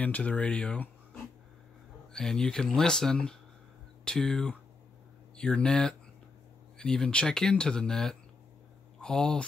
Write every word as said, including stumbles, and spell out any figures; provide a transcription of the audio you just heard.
Into the radio, and you can listen to your net and even check into the net all.